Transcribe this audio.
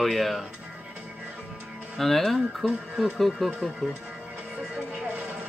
yeah. I'm like, oh, cool, cool, cool, cool, cool, cool.